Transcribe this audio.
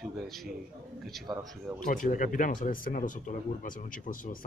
Che ci farà uscire da questo. Oggi da capitano saresti andato sotto la curva se non ci fossero stati.